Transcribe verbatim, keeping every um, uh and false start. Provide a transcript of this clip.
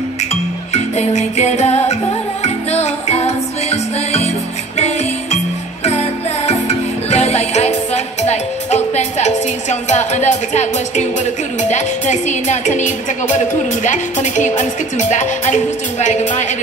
They link it up, but I know I'll switch lanes, lanes, la la. They're like ice, but like open top, see stones are under attack. West you with a kudu that. Then see now, tell you take what a kudu that. Wanna keep on skip to that. I know who's do rag mine.